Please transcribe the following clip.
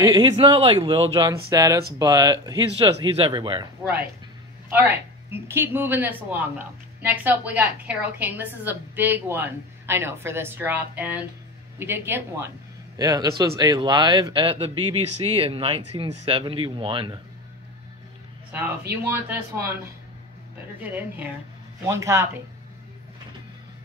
He's not like Lil Jon status, but he's everywhere. Right. All right. Keep moving this along, though. Next up, we got Carole King. This is a big one, I know, for this drop, and we did get one. Yeah, this was a live at the BBC in 1971. So if you want this one, better get in here. One copy.